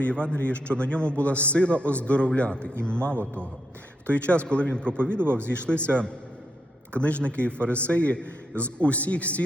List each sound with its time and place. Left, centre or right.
0.0 s a man's voice: left
5.2 s speech: right
5.6 s a man's voice: left
6.9 s a man's voice: left